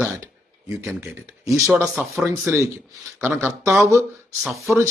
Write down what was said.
That you can get it. ഈശോയുടെ സഫറിങ്സിലേക്ക്, കാരണം കർത്താവ് സഫർ.